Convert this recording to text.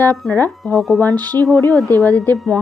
আপনারা ভগবান শ্রীহরি ও দেবাদিদেব।